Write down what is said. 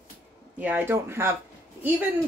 Yeah, I don't have, even